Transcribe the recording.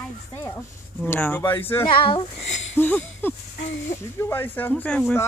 Myself. No. Go by yourself? No. You go by yourself. Okay, well.